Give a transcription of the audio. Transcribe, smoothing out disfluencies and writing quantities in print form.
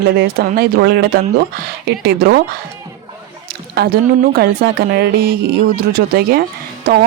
ದೇವಸ್ಥಾನನ ಇದ್ರೊಳಗಡೆ ತಂದು ಇಟ್ಟಿದ್ರು. ಅದನ್ನು ಕಳಸ ಕನ್ನಡಿ ಇದ್ರ ಜೊತೆಗೆ.